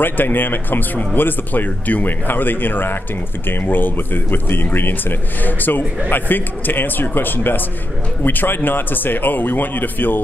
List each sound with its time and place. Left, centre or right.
0.0 s speech: left